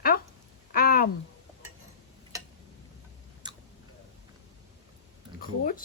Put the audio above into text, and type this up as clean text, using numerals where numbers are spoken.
เอ้า อาม Goed.